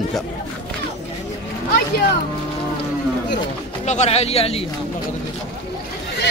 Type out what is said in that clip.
لا غير عالية عليها.